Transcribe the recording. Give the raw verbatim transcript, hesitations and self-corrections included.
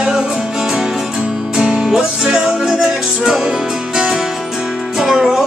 What's down the next road? Or